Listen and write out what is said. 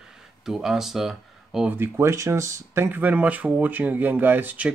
to answer all of the questions. Thank you very much for watching again, guys. Check